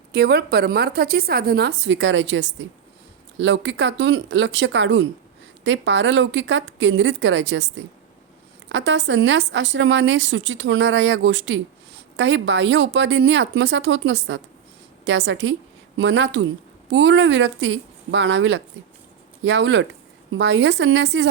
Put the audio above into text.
केवळ परमार्थाची साधना स्वीकारायची असते. लौकिकातून लक्ष काढून ते पारलौकिकात केंद्रित करायचे असते. आता संन्यास आश्रमाने सूचित होणाऱ्या या गोष्टी काही बाह्य उपाधींनी आत्मसात होत नसतात. त्यासाठी मनातून पूर्ण विरक्ती बाणावी लागते. याउलट बाह्य संन्यासी.